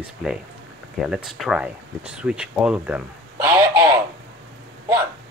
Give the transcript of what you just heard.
Display. Okay, let's try. Let's switch all of them. Power on. 1.